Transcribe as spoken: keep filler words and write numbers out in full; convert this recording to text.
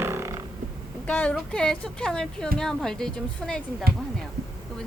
그러니까 이렇게 쑥향을 피우면 벌들이 좀 순해진다고 하네요.